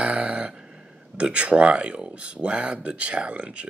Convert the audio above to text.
The trials? Why the challenges?